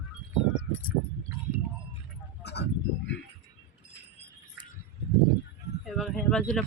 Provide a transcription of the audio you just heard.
हे बघा, ह्या बाजूला.